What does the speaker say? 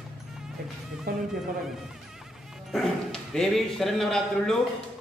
ఎప్పటి నుంచి ఎప్పటిదాకా? దేవి శరన్నవరాత్రులు.